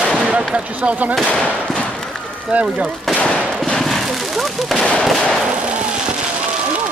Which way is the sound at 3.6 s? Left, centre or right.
Centre.